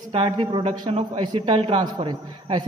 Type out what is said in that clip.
Start the production of acetyltransferase.